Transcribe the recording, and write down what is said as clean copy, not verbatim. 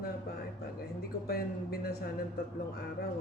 Na pa, hindi ko pa yan binasa ng 3 araw.